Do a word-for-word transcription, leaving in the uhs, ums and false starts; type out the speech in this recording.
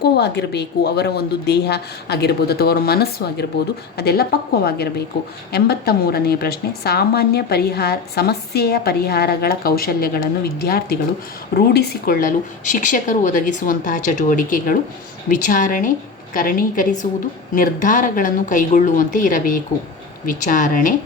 ಪಕ್ವವಾಗಿರಬೇಕು. ಅವರ ಒಂದು ದೇಹ ಆಗಿರ್ಬೋದು ಅಥವಾ ಅವರ ಮನಸ್ಸು ಆಗಿರ್ಬೋದು, ಅದೆಲ್ಲ ಪಕ್ವವಾಗಿರಬೇಕು. ಎಂಬತ್ತ ಮೂರನೇ ಪ್ರಶ್ನೆ, ಸಾಮಾನ್ಯ ಪರಿಹಾರ ಸಮಸ್ಯೆಯ ಪರಿಹಾರಗಳ ಕೌಶಲ್ಯಗಳನ್ನು ವಿದ್ಯಾರ್ಥಿಗಳು ರೂಢಿಸಿಕೊಳ್ಳಲು ಶಿಕ್ಷಕರು ಒದಗಿಸುವಂತಹ ಚಟುವಟಿಕೆಗಳು ವಿಚಾರಣೆ, ಕರಣೀಕರಿಸುವುದು, ನಿರ್ಧಾರಗಳನ್ನು ಕೈಗೊಳ್ಳುವಂತೆ ಇರಬೇಕು. ವಿಚಾರಣೆ.